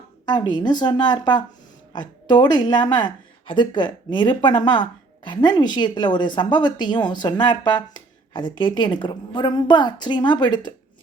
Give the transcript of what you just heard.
அப்படின்னு சொன்னார்ப்பா. அத்தோடு இல்லாமல் அதுக்கு நிரூபணமாக கண்ணன் விஷயத்தில் ஒரு சம்பவத்தையும் சொன்னார்ப்பா. அதை கேட்டு எனக்கு ரொம்ப ரொம்ப ஆச்சரியமாக போயிடுத்து.